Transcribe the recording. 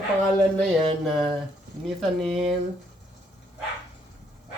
Pangalan na yan na Nathaniel.